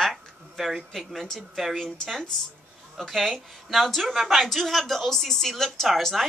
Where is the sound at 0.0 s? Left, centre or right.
Centre.